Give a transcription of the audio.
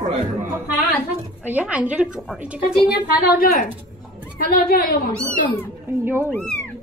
它爬，它。哎呀，你这个爪儿，它今天爬到这儿，爬到这儿又往出蹬。哎呦。